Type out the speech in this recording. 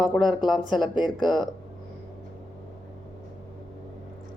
கூட இருக்கலாம் சில பேருக்கு.